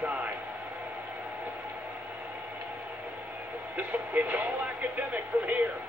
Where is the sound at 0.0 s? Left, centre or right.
Right.